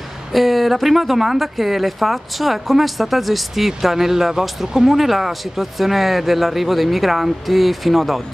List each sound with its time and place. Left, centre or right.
0.3 s speech: centre